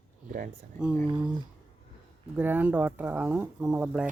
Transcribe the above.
Grand son. Grand ഡോട്ടറാണ് നമ്മളെ.